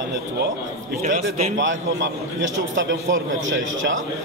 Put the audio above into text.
Tło. I wtedy tą wajchą mam, jeszcze ustawiam formę przejścia.